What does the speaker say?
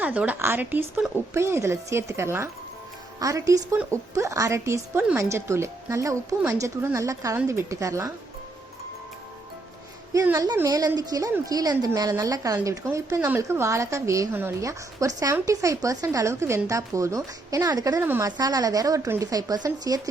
அதோட அரை டீஸ்பூன் உப்பையும் இதில் சேர்த்துக்கலாம். அரை டீஸ்பூன் உப்பு, அரை டீஸ்பூன் மஞ்சத்தூள். நல்லா உப்பு மஞ்சத்தூளும் நல்லா கலந்து விட்டுக்கரலாம். இது நல்லா மேலேருந்து கீழே, கீழேருந்து மேலே நல்லா கலந்து விட்டுக்கோங்க. இப்போ நம்மளுக்கு வாழைக்காய் வேகணும் இல்லையா? ஒரு 75% அளவுக்கு வெந்தால் போதும். ஏன்னா அதுக்கடுத்து நம்ம மசாலாவில் வேற ஒரு 25% சேர்த்து.